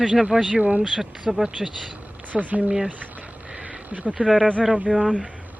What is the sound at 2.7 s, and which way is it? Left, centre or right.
Speech, right.